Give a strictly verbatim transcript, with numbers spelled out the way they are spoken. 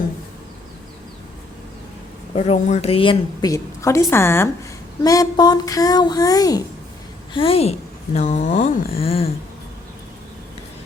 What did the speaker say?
โรงเรียนปิด ข้อที่สามแม่ป้อนข้าวให้ ให้น้องอ่า